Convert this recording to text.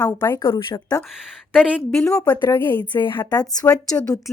हा उपाय करू शकतं. तर एक बिल्वपत्र घ्यायचे, हातात स्वच्छ.